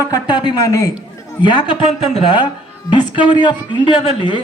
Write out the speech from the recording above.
ಕಟ್ಟಾಭಿಮಾನಿ. ಯಾಕಪ್ಪ ಅಂತಂದ್ರ Discovery of ಇಂಡಿಯಾದಲ್ಲಿ.